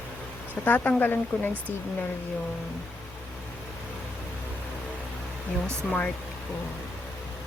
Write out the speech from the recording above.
So, tatanggalan ko ng signal yung smart ko.